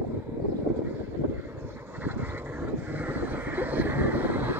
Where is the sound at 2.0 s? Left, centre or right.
Right.